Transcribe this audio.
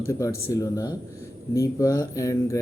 পারছিল না। Nipa and.